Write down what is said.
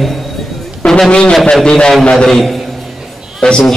Una niña perdida en Madrid. Es.